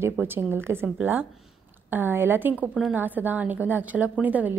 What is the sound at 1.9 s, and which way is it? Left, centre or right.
A woman's voice, right.